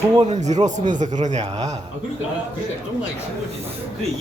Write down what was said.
소원을 이뤘으면서 그러냐. 아 그러니까 쫑나게 친 거지. 그래.